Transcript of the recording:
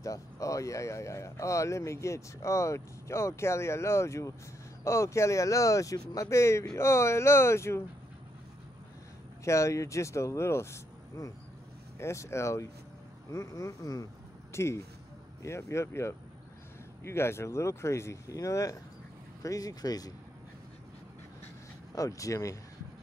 Stuff. Oh, yeah. Oh, let me get you. Oh, Kelly, I love you. Oh, Kelly, I love you. My baby. Oh, I love you. Kelly, you're just a little S-L-M-M-M-T. Yep. You guys are a little crazy. You know that? Crazy, crazy. Oh, Jimmy.